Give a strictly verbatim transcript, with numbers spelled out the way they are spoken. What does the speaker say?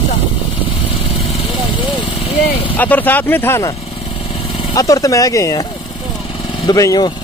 अतर साथ में था ना, अतर तो मैं गए हैं दुबईयों।